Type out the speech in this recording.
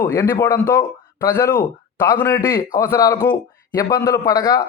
ఎండిపోవడంతో ప్రజలు తాగునీటి అవసరాలకు ఇబ్బందులు పడగా.